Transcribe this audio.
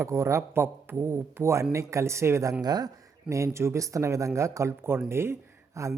కూర, పప్పు, ఉప్పు అన్నీ కలిసే విధంగా నేను చూపిస్తున్న విధంగా కలుపుకోండి.